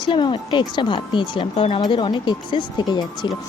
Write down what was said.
এবং একটা এক্সট্রা ভাত নিয়েছিলাম, কারণ আমাদের অনেক এক্সেস থেকে যাচ্ছিলো।